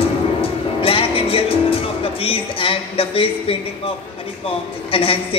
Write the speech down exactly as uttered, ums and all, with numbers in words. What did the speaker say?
Black and yellow color of the bees and the face painting of honeycomb is enhancing.